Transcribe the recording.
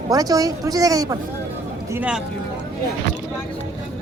कोणाची होई? तुमचीच आहे का ही पण? ती नाही आपली.